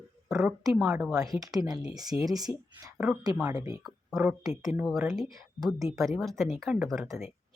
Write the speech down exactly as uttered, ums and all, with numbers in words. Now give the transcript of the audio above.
ರೊಟ್ಟಿ ಮಾಡುವ ಹಿಟ್ಟಿನಲ್ಲಿ ಸೇರಿಸಿ ರೊಟ್ಟಿ ಮಾಡಬೇಕು. ರೊಟ್ಟಿ ತಿನ್ನುವವರಲ್ಲಿ ಬುದ್ಧಿ ಪರಿವರ್ತನೆ ಕಂಡುಬರುತ್ತದೆ.